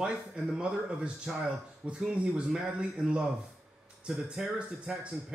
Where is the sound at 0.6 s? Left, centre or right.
Centre.